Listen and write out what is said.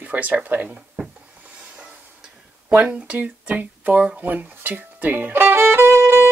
Before you start playing. 1, 2, 3, 4, 1, 2, 3.